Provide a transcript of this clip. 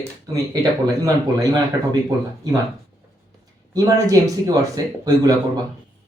তুমি এটা পড়লা, ইমান পড়লা, ইমান একটা টপিক পড়লা, ইমানের যে এমসিকিউ আসছে ওইগুলা পড়বা।